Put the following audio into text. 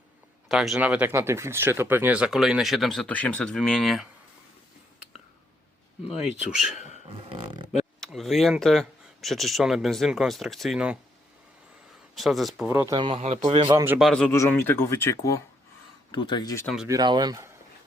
Także nawet jak na tym filtrze, to pewnie za kolejne 700-800 wymienię. No i cóż. Wyjęte, przeczyszczone benzynką ekstrakcyjną. Wsadzę z powrotem, ale powiem wam, że bardzo dużo mi tego wyciekło. Tutaj gdzieś tam zbierałem.